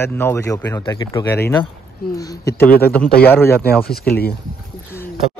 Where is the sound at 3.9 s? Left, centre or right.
Left.